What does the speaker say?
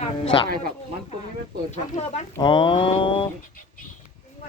สระ ใช่ครับ มันตรงนี้มันเปิดครับ อ๋อ